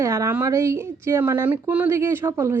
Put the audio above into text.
আর আমার এই যে মানে আমি কোনো দিকেই সফল।